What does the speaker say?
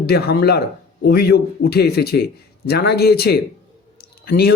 হামলার অভিযোগ উঠে এসেছে। জানা গিয়েছে, নিহত।